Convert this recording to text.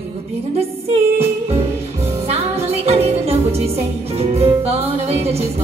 You appeared in the sea. Suddenly I didn't know what you say. For the way that you